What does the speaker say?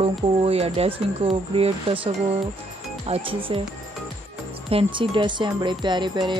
को या ड्रेसिंग को क्रिएट कर सको अच्छे से। फैंसी ड्रेस हैं बड़े प्यारे प्यारे।